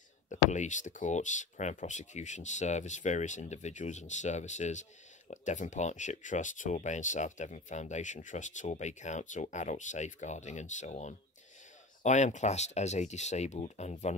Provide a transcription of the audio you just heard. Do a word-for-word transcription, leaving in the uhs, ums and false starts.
The police, the courts, Crown Prosecution Service, various individuals and services like Devon Partnership Trust, Torbay and South Devon Foundation Trust, Torbay Council, Adult Safeguarding and so on. I am classed as a disabled and vulnerable.